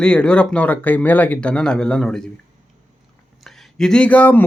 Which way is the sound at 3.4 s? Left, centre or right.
Centre.